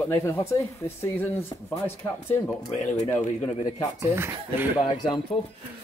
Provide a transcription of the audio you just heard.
Got Nathan Hottee, this season's vice-captain, but really we know he's going to be the captain, lead by example.